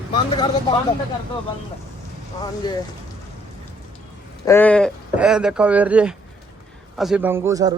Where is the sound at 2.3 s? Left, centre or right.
Centre.